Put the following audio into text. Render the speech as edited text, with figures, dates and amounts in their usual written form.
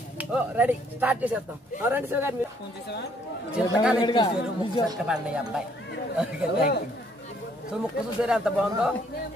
ఓ ready, start చేసేస్తాం. రండి శివ గారు. చింతకాయలు ఎత్తేసారు, ముక్కు చక్కబడినాయి అబ్బాయి. Okay, thank you. So ముక్కు చూసారు ఎంత బాగుందో.